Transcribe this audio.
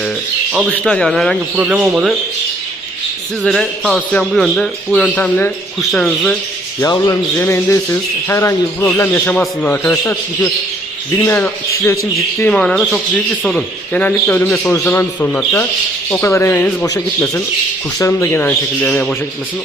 Alıştılar yani, herhangi bir problem olmadı. Sizlere tavsiyem bu yönde. Bu yöntemle kuşlarınızı, yavrularınızı yeme indirirseniz herhangi bir problem yaşamazsınız arkadaşlar. Çünkü bilmeyen kişiler için ciddi manada çok büyük bir sorun. Genellikle ölümle sonuçlanan bir sorun hatta. O kadar emeğiniz boşa gitmesin. Kuşların da gene aynı şekilde emeği boşa gitmesin.